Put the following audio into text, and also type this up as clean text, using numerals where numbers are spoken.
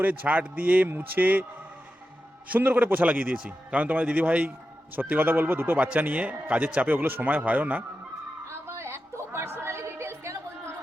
ঝাড় দিয়ে মুছে সুন্দর করে পোছা লাগিয়ে দিয়েছি। কারণ তোমাদের দিদিভাই সত্যি কথা বলবো, দুটো বাচ্চা নিয়ে কাজের চাপে ওগুলো সময় হয়ও না। আবার এত পার্সোনালি ডিটেইলস কেন বলবো?